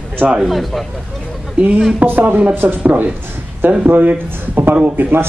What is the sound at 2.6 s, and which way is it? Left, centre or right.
Speech, right.